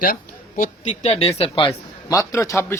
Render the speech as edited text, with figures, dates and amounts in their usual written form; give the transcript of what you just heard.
প্রত্যেকটা ড্রেসের প্রাইস মাত্র 26।